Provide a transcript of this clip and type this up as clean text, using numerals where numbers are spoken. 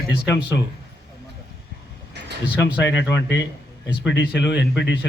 Discoms అయినటువంటి ఎస్పీడీసీలు, ఎన్పీడీసీలు.